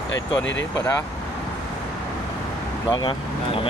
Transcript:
ไอตัวนี้ดิเปิดได้ปะ ลองนะเอาไหม